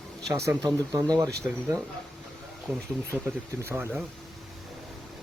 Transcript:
Şahsen tanıdıklarında var işlerinde. Konuştuğumuz, sohbet ettiğimiz hala.